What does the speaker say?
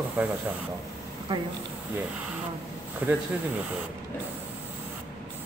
가까이 가셔야 합니다. 가까이요? 예. 그래야 친해지는 게 보여요.